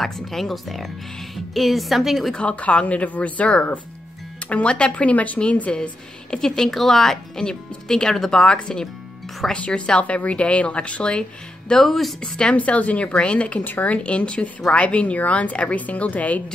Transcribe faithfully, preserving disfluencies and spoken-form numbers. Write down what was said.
And tangles there, is something that we call cognitive reserve. And what that pretty much means is if you think a lot and you think out of the box and you press yourself every day intellectually, those stem cells in your brain that can turn into thriving neurons every single day.